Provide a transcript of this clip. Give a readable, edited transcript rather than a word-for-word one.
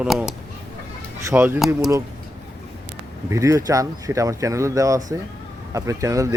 কোনো সহযোগীমূলক ভিডিও চান, সেটা আমার চ্যানেলে দেওয়া আছে, আপনি চ্যানেলে।